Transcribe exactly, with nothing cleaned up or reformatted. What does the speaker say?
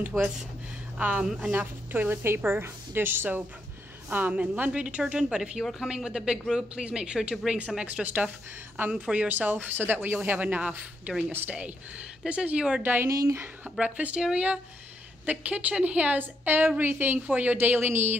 With um, enough toilet paper, dish soap, um, and laundry detergent. But if you are coming with a big group, please make sure to bring some extra stuff um, for yourself so that way you'll have enough during your stay. This is your dining breakfast area. The kitchen has everything for your daily needs.